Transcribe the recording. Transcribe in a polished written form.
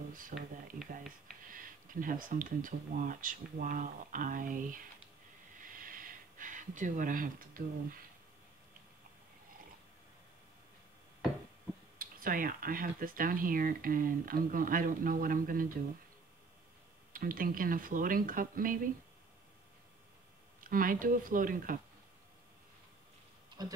So that you guys can have something to watch while I do what I have to do. So yeah, I have this down here and I don't know what I'm gonna do. I'm thinking a floating cup maybe. I might do a floating cup.